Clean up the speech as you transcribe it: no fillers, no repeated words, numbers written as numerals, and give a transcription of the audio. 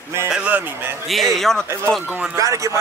Man. They love me, man. Yeah, y'all know what the fuck going on. Gotta get my.